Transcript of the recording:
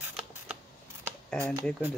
And we're going to